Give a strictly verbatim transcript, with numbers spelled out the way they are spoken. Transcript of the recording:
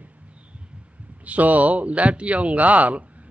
So that young girl.